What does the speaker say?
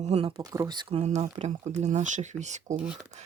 На Покровському напрямку для наших військових.